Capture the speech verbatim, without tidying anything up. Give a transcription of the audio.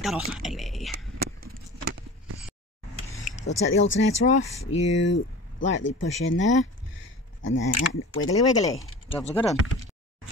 That off anyway. So take the alternator off, you lightly push in there, and then wiggly wiggly, job's a good one.